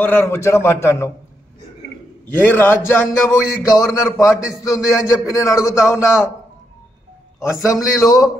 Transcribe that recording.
Governor ముచ్చట మాట్లాడినాం. ఏ రాజ్యాంగము ఈ గవర్నర్ పాటిస్తుంది అని చెప్పి నేను అడుగుతా ఉన్నా. అసెంబ్లీలో.